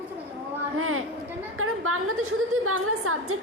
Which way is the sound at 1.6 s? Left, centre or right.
Right.